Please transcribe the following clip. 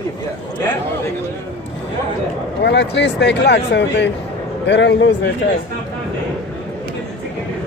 Yeah. Well, at least they clock so they don't lose their time.